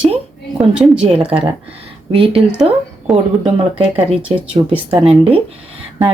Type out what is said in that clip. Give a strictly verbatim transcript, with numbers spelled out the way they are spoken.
కొంచెం జీలకర్ర, వీటిలతో కోడిగుడ్డు ములక్కాయ కర్రీ చేసి చూపిస్తానండి. నా.